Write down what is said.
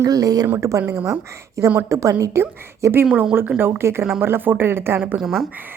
Layer மட்டும் பண்ணுங்கள் ma'am. இதை மட்டும் பண்ணிவிட்டு எப்பயும் போல் உங்களுக்கும் டவுட் கேட்குற நம்பரில் ஃபோட்டோ எடுத்து அனுப்புங்க மேம்.